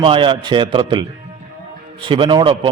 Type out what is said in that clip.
ക്ഷേത്രത്തിൽ ശിവനോടൊപ്പം.